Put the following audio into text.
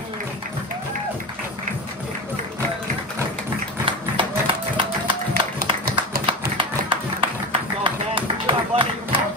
Segura a bola aí.